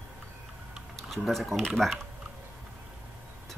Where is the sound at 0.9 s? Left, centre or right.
Centre.